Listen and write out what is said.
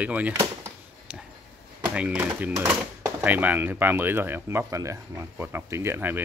Các bác nhé. Thanh thì thay màng HEPA mới rồi, em không bóc ra nữa, mà cột lọc tĩnh điện hai bên.